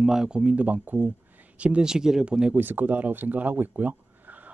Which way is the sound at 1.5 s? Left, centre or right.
Right.